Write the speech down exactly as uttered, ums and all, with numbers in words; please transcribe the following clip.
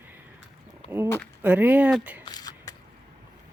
Ред.